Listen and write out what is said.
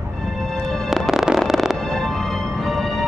(no speech)